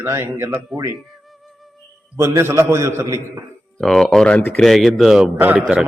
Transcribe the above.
ಹಿಂಗೆಲ್ಲ ಕೂಡಿ ಒಂದೇ ಸಲ ಹೋದಿವಿ ತರ್ಲಿಕ್ಕೆ. ಅವ್ರ ಅಂತ್ಯಕ್ರಿಯೆ ಆಗಿದ್ದ ಬಾಡಿ ತರ.